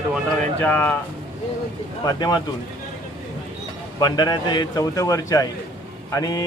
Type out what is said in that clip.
वनराव यांच्या माध्यमातून भंडाऱ्याचं हे चौथं वर्ष आहे आणि.